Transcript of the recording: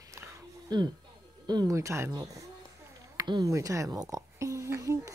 응, 응, 물 잘 먹어. 응, 물 잘 먹어.